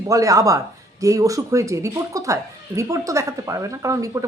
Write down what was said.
বলে আবার যে এই অসুখ হয়েছে, রিপোর্ট কোথায়? রিপোর্ট তো দেখাতে পারবে না, কারণ রিপোর্টে।